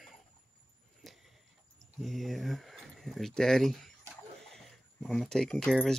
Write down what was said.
Yeah, there's Daddy. Mama taking care of his